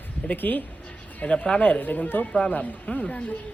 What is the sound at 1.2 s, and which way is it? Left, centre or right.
A woman's voice, left.